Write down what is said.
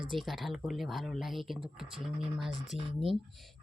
দিয়ে কাঁঠাল করলে ভালো লাগে, কিন্তু চিংড়ি মাছ দিইনি।